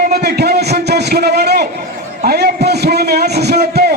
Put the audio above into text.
కైవసం చేసుకున్న వారు అయ్యప్ప స్వామి ఆశీస్సులతో.